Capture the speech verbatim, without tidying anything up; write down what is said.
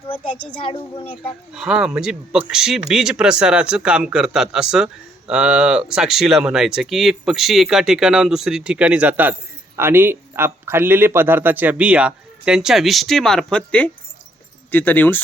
व त्याचे झाड उगवून येतात. हा, म्हणजे पक्षी बीज प्रसाराचं काम करतात असं अं, साक्षीला म्हणायचं की एक पक्षी एका ठिकाणाहून दुसरी ठिकाणी जातात आणि आप खाल्लेले पदार्थाच्या बिया त्यांच्या विष्ठेमार्फत ते तिथं नेऊन.